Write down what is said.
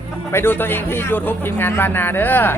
ไปดูตัวเองที่ YouTube ทีมงานบ้านนาเด้อ